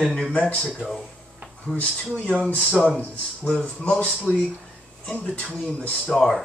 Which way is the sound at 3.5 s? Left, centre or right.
Left.